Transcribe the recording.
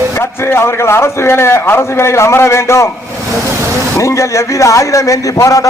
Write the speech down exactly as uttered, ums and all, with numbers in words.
கற்று அவர்கள் அரசு வேலை அரசு வேலையில் அமர வேண்டும். நீங்கள் எவ்வித ஆயுதம் ஏந்தி போராட்டம்.